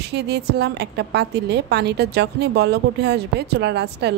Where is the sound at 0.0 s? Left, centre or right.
Right.